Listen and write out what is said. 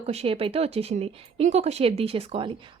ఒక షేప్ అయితే వచ్చేసింది. ఇంకొక షేప్ తీసేసుకోవాలి.